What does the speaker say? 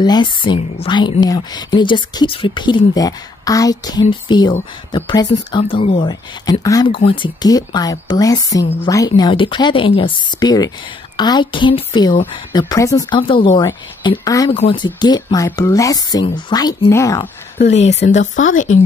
Blessing right now. And it just keeps repeating that. I can feel the presence of the Lord, and I'm going to get my blessing right now. Declare that in your spirit. I can feel the presence of the Lord, and I'm going to get my blessing right now. Listen, the Father in